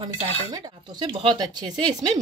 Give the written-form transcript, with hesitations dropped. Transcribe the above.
हम इस आटे में हाथों से बहुत अच्छे से इसमें।